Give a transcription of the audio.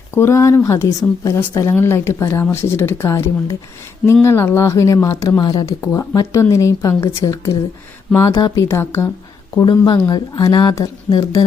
ഖുർആനും ഹദീസും പല സ്ഥലങ്ങളിലായിട്ട് പരാമർശിച്ചിട്ടൊരു കാര്യമുണ്ട്. നിങ്ങൾ അള്ളാഹുവിനെ മാത്രം ആരാധിക്കുക, മറ്റൊന്നിനെയും പങ്കു ചേർക്കരുത്. മാതാപിതാക്കൾ, കുടുംബങ്ങൾ, അനാഥർ, നിർധനർ.